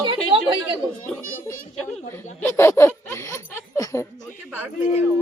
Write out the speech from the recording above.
হয়ে গেল।